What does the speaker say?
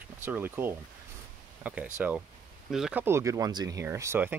That's a really cool one. Okay, so there's a couple of good ones in here, so I think